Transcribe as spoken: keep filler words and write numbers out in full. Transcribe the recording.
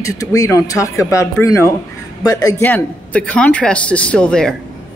We don't talk about Bruno, but again, the contrast is still there.